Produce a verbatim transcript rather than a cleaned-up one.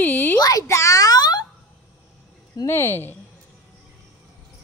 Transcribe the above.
কই দাও। নে।